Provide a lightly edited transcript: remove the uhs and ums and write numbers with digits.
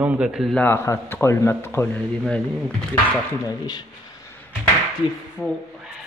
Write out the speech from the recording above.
قالك لا خا تقول ما تقول هذه ما هذه، قلت لك صافي معليش. Défaut.